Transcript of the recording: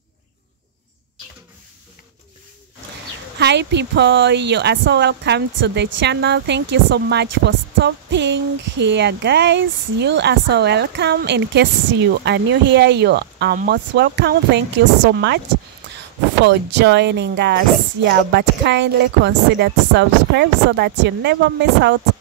Hi people, you are so welcome to the channel. Thank you so much for stopping here, guys. You are so welcome. In case you are new here, you are most welcome. Thank you so much for joining us. Yeah, but kindly consider to subscribe so that you never miss out.